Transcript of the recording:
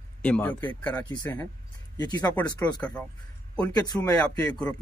इमाद। जो कि कराची से हैं। ये चीज़ मैं आपको डिस्क्लोज कर रहा हूँ। उनके थ्रू मैं आपके ग्रुप।